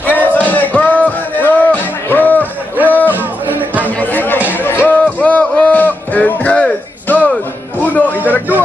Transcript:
Oh, oh, oh, oh. Oh, oh, oh. En 3, 2, 1, interactúa.